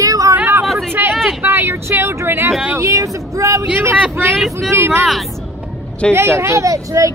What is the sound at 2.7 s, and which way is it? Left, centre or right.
Speech, right.